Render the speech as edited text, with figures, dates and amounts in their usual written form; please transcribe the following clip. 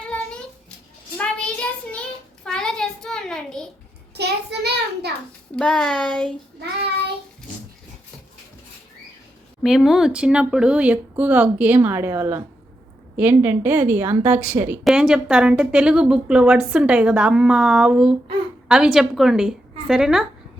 మా వీడియోస్ని ఫాలో చేస్తూ ఉండండి. చేస్తూనే ఉంటాం. బాయ్. బాయ్. మేము చిన్నప్పుడు ఎక్కువగా ఒక గేమ్ ఆడేవాళ్ళం. ఏంటంటే అది అంతాక్షరి. ఏం చెప్తారంటే తెలుగు బుక్లో వర్డ్స్ ఉంటాయి కదా, అమ్మ, ఆవు, అవి చెప్పుకోండి, సరేనా?